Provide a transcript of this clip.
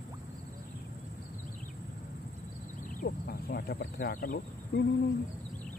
Wah, langsung ada pergerakan loh. Lu.